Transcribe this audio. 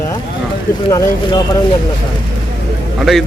ఇప్పుడు 40 లోపల ఉంది అంటున్నారు సార్. అంటే.